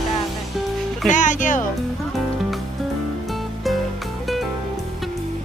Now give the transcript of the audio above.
Teh aja.